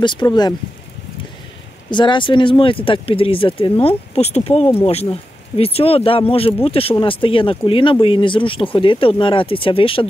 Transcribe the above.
Без проблем. Зараз ви не зможете так підрізати, але поступово можна. Від цього, да, може бути, що вона стає на коліна, бо їй незручно ходити, одна ратиця вища,